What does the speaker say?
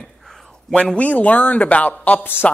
When we learned about upside